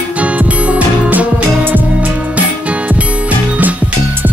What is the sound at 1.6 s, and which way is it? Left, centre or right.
Music, right.